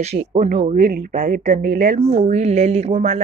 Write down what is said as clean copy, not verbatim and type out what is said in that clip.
Chèche onore li, pa ret tann lè l mouri, lè li gon maladi.